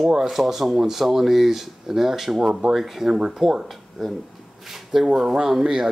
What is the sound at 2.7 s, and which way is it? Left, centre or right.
Speech, centre.